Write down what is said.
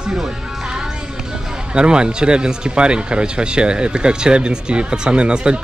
Нормально, челябинский парень, короче, вообще. Это как челябинские пацаны, настолько